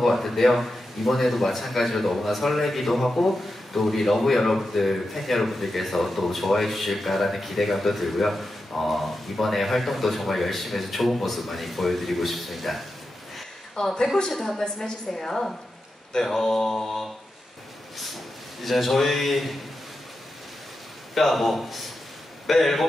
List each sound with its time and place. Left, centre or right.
0.0 s speech: centre
13.8 s a man's voice: left
14.8 s mantra: centre
17.9 s speech: centre
21.1 s speech: centre
22.5 s mantra: centre